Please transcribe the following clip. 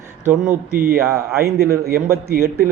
95 88.